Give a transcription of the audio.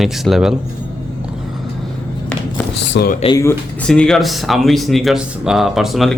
Next level. So এই sneakers, আমি sneakers personally.